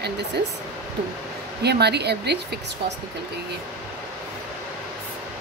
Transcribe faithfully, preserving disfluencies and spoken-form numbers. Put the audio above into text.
And this is two. ये हमारी average fixed cost निकल गई है।